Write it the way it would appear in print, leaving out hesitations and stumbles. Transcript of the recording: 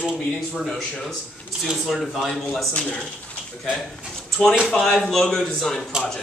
Meetings were no-shows. Students learned a valuable lesson there. Okay? 25 logo design projects.